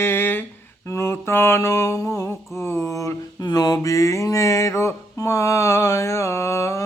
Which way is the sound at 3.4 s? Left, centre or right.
Left.